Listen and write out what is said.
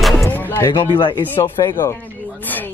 They're gonna be like, it's SoFaygo.